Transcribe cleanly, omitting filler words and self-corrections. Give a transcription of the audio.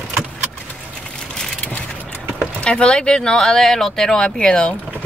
I feel like there's no other elotero up here though.